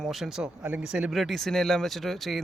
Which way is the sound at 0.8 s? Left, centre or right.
Centre.